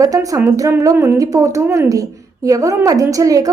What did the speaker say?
పర్వతం సముద్రంలో మునిగిపోతూ ఉంది. ఎవరూ మదించలేక.